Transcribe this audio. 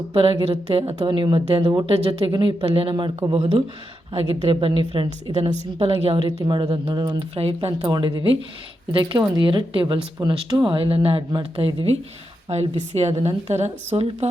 ಸೂಪರಾಗಿರುತ್ತೆ. ಅಥವಾ ನೀವು ಮಧ್ಯಾಹ್ನದ ಊಟದ ಜೊತೆಗೂ ಈ ಪಲ್ಯನ ಮಾಡ್ಕೋಬಹುದು. ಹಾಗಿದ್ದರೆ ಬನ್ನಿ ಫ್ರೆಂಡ್ಸ್, ಇದನ್ನು ಸಿಂಪಲಾಗಿ ಯಾವ ರೀತಿ ಮಾಡೋದಂತ ನೋಡೋಣ. ಒಂದು ಫ್ರೈ ಪ್ಯಾನ್ ತೊಗೊಂಡಿದ್ದೀವಿ. ಇದಕ್ಕೆ ಒಂದು 2 ಟೇಬಲ್ ಸ್ಪೂನಷ್ಟು ಆಯಿಲನ್ನು ಆ್ಯಡ್ ಮಾಡ್ತಾಯಿದ್ದೀವಿ. ಆಯಿಲ್ ಬಿಸಿ ಆದ ನಂತರ ಸ್ವಲ್ಪ